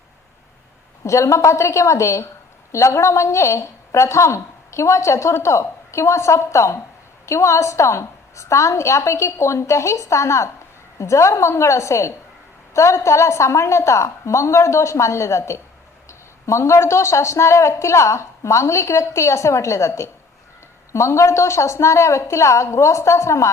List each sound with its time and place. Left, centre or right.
1.0 s a woman's voice: left